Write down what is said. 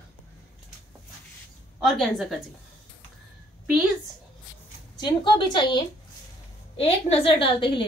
Organza का जी piece जिनको भी चाहिए एक नजर डालते ही ले।